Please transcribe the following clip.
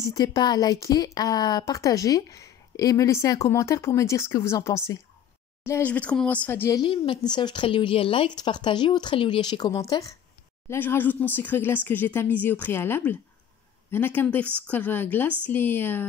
N'hésitez pas à liker, à partager et me laisser un commentaire pour me dire ce que vous en pensez. الا عجبتكم الوصفة ديالي ما تنساوش تخليو لي like, تبارطاجيو وتخليو لي شي commentaire. Là, je rajoute mon sucre glace que j'ai tamisé au préalable. هنا كنضيف سكر glace اللي.